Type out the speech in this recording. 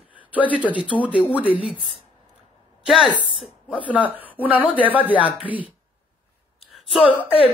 2022, who they lead. Yes, una no dey ever dey agree. So, hey,